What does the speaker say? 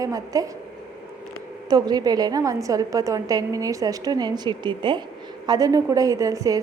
ಮತ್ತು ತೊಗರಿಬೇಳೆನ ಒಂದು ಸ್ವಲ್ಪ ಹೊತ್ತು, ಒಂದು 10 ಮಿನಿಟ್ಸ್ ಅಷ್ಟು ನೆನೆಸಿಟ್ಟಿದ್ದೆ. ಅದನ್ನು ಕೂಡ ಇದರಲ್ಲಿ.